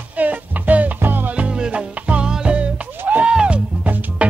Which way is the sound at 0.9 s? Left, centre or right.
Right.